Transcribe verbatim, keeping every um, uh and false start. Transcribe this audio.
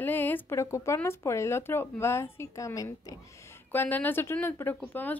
Es preocuparnos por el otro básicamente. Cuando nosotros nos preocupamos